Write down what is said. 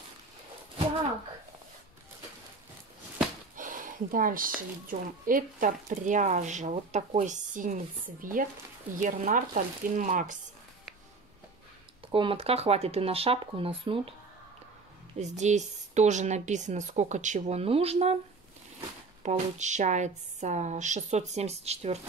Так. Дальше идем. Это пряжа. Вот такой синий цвет. Ярнарт Альпин Макси. Такого мотка хватит и на шапку, и на снуд. Здесь тоже написано, сколько чего нужно. Получается 674